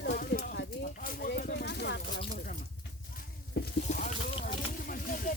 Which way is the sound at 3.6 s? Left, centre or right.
Left.